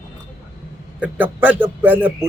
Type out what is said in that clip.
तर टप्प्याटप्प्याने.